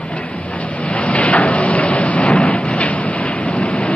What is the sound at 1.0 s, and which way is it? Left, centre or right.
Train, left.